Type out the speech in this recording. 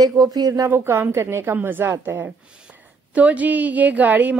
को फिर ना वो काम करने का मज़ा आता है। तो जी ये गाड़ी।